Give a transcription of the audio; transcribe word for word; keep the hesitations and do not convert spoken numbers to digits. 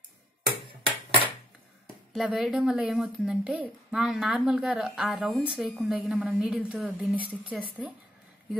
ఇలా వేయడం వల్ల ఏమవుతుందంటే మా నార్మల్గా ఆ రౌండ్స్ వేయకుండా మనం నీడిల్తో దీన్ని స్టిచ్ చేస్తే ఇది.